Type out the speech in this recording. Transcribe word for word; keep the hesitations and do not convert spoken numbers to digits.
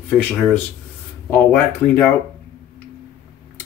Facial hair is all wet, cleaned out.